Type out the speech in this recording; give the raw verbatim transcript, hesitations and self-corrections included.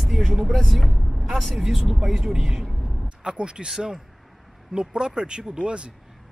Estejam no Brasil a serviço do país de origem. A Constituição, no próprio artigo doze,